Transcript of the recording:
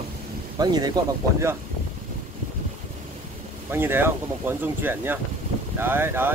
Bác nhìn thấy cuộn băng cuốn chưa? Bác nhìn thấy không? Cuộn băng cuốn rung chuyển nhá. Đấy, đấy.